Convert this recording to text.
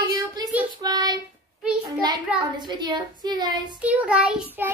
You please subscribe. Please and like on this video. See you guys. See you guys.